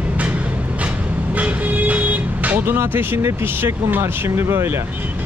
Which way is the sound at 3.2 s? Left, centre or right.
Right.